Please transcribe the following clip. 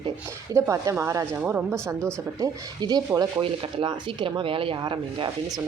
இதை பார்த்த மகாராஜாவும் ரொம்ப சந்தோஷப்பட்டு இதே போல் கோயில் கட்டலாம், சீக்கிரமாக வேலையை ஆரம்பிங்க அப்படின்னு சொன்னார்.